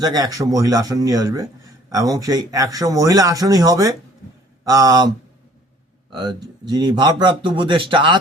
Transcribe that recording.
জায়গায় 100 মহিলা আসন নিয়ে আসবে এবং সেই 100 মহিলা আসনই হবে যিনি ভারপ্রাপ্ত উপদেষ্টা।